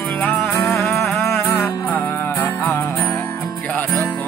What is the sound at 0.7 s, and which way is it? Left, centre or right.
Music, left.